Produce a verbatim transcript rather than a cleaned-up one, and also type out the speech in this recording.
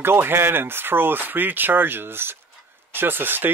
Go ahead and throw three charges just to stay.